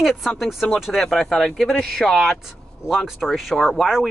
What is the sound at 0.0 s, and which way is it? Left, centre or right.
Speech, centre.